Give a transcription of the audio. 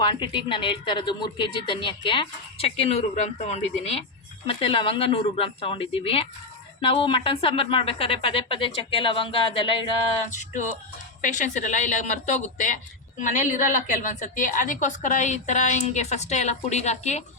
ಕ್ವಾಂಟಿಟಿಗೆ ನಾನು ಹೇಳ್ತಾ ಇರೋದು 3 ಕೆಜಿ ಧನಿಯಕ್ಕೆ ಚಕ್ಕೆ 100 ಗ್ರಾಮ್ ತೊಗೊಂಡಿದ್ದೀನಿ ಮತ್ತು ಲವಂಗ 100 ಗ್ರಾಮ್ ತೊಗೊಂಡಿದ್ದೀವಿ. ನಾವು ಮಟನ್ ಸಾಂಬಾರು ಮಾಡ್ಬೇಕಾದ್ರೆ ಪದೇ ಪದೇ ಚಕ್ಕೆ, ಲವಂಗ ಅದೆಲ್ಲ ಇಡೋ ಅಷ್ಟು ಪೇಷನ್ಸ್ ಇರಲ್ಲ, ಇಲ್ಲ ಮರ್ತೋಗುತ್ತೆ, ಮನೇಲಿ ಇರಲ್ಲ ಕೆಲವೊಂದು ಸತಿ. ಅದಕ್ಕೋಸ್ಕರ ಈ ಥರ ಹಿಂಗೆ ಫಸ್ಟೇ ಎಲ್ಲ ಪುಡಿಗೆ ಹಾಕಿ.